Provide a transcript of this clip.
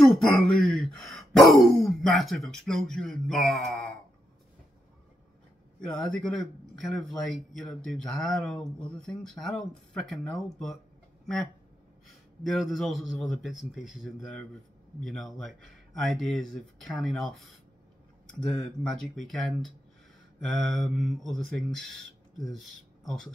Super League! Boom! Massive explosion! Ah! You know, are they going to kind of like, you know, do that or other things? I don't frickin' know, but meh. You know, there's all sorts of other bits and pieces in there with, you know, like ideas of canning off the Magic Weekend, other things. There's all sorts.